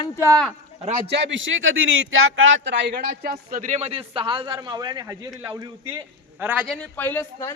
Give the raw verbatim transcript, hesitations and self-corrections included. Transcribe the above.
त्या राज्याभिषेक दिनी त्या काळात रायगडाच्या सदरेमध्ये सहा हजार मावळ्याने हजेरी लावली होती. राजाने पहिले स्नान.